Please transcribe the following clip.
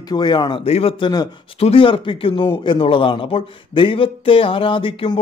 ാണ്, ദൈവത്തിന് സ്തുതി അർപ്പിക്കുന്നു എന്നുള്ളതാണ്. അപ്പോൾ ദൈവത്തെ ആരാധിക്കുമ്പോൾ.